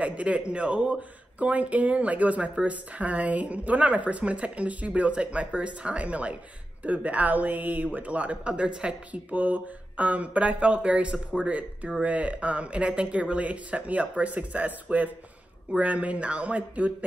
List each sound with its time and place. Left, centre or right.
0.0 s speech: right
9.1 s speech: right